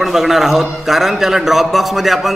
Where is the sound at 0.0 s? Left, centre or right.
Centre.